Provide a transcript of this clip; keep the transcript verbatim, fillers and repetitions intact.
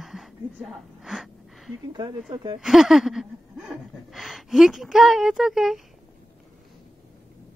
Good job. You can cut, it's okay. You can cut, it's okay.